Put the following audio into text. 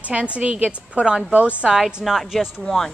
Intensity gets put on both sides, not just one.